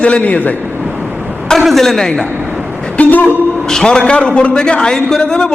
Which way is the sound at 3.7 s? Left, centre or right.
Centre.